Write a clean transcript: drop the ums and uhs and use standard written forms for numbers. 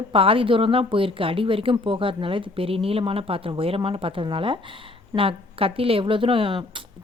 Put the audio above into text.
பாதி தூரம் தான் போயிருக்கு, அடி வரைக்கும் போகாதனால இது பெரிய நீளமான பாத்திரம், உயரமான பாத்திரம்னால நான் கத்தியில் எவ்வளோ தூரம்.